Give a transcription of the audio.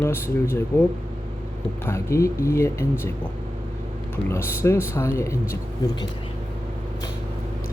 플러스 1제곱 곱하기 2의 n제곱 플러스 4의 n제곱 이렇게 되네요.